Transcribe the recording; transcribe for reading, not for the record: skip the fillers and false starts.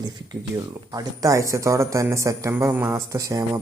ലഭിക്കുകയുള്ളൂ. അടുത്ത ആഴ്ചത്തോടെ തന്നെ സെപ്റ്റംബർ മാസത്തെ ക്ഷേമ.